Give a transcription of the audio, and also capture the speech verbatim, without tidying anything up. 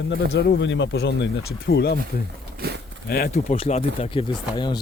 Nawet żarówki nie ma porządnej, znaczy pół lampy. E, tu poślady takie wystają, że